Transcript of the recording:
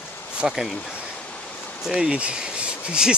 Fucking... Hey,